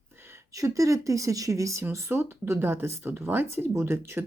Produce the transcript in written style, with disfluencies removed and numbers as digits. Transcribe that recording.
4800 додати 120 буде.